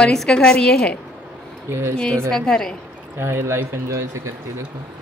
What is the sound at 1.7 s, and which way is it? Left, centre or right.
Speech, right.